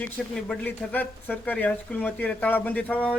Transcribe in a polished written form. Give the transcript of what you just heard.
શિક્ષકની બદલી થતાં જ સરકારી હાઈસ્કૂલમાં અત્યારે તાળાબંધી થવા.